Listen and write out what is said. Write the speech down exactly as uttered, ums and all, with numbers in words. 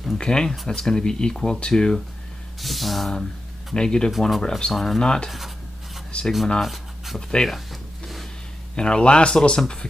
Okay, that's going to be equal to um, negative one over epsilon naught sigma naught of theta. And our last little simplification.